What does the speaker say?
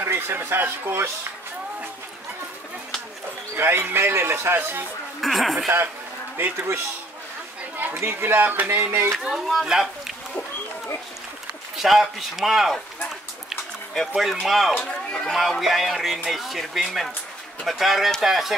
Rehn Semsasi Kohs, kain mehlel sasi, Padahk Petrus, pwilikihla peneinei lap, sahpis mwahu, epwel mwahu, me kumwail wiahiong rehn nei serepein men, me kahrehda se